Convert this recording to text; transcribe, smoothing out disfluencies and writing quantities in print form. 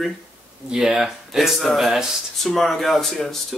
Yeah, it's the best. Super Mario Galaxy S2.